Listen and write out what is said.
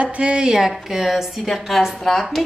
یک 30 دقیقه استراحت.